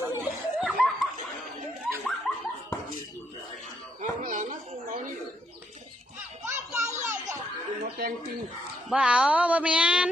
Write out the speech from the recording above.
เอามาหลานมา อุ้มเอานี่ อุ้มเอาแตงจริง บ่เอา บ่แม่น